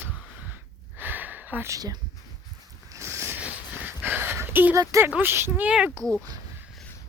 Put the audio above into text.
Patrzcie. Ile tego śniegu!